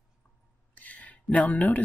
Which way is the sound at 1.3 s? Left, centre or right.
Left.